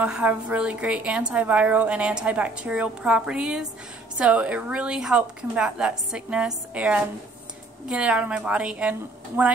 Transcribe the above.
Have really great antiviral and antibacterial properties, so it really helped combat that sickness and get it out of my body. And when I